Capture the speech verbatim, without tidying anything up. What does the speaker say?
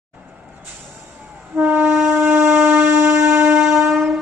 (no speech)